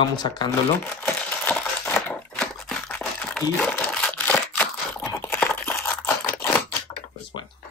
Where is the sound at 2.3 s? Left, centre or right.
Centre.